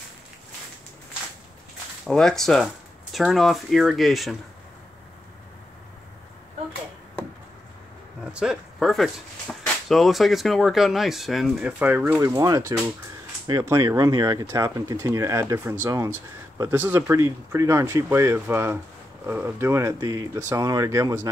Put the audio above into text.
Alexa, turn off irrigation. Okay. That's it. Perfect. So it looks like it's going to work out nice, and if I really wanted to, I got plenty of room here. I could tap and continue to add different zones. But this is a pretty darn cheap way of doing it. The solenoid again was